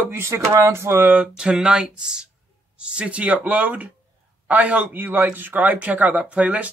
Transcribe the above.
Hope you stick around for tonight's City upload. I hope you like, subscribe, check out that playlist.